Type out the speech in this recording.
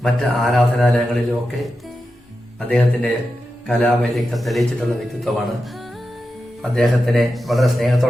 മറ്റ് ആരാധനാലയങ്ങളിലുമൊക്കെ അദ്ദേഹത്തിന്റെ കലാവൈദഗ്ധ്യം തെളിയിച്ചിട്ടുള്ള വ്യക്തിത്വമാണ്. അദ്ദേഹത്തിനെ വളരെ സ്നേഹത്തോടെ.